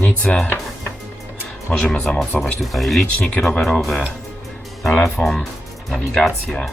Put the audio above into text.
Możemy zamocować tutaj licznik rowerowy, telefon, nawigację.